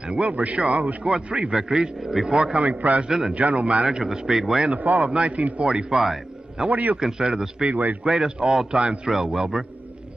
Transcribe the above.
And Wilbur Shaw, who scored 3 victories before coming president and general manager of the Speedway in the fall of 1945. Now, what do you consider the Speedway's greatest all-time thrill, Wilbur?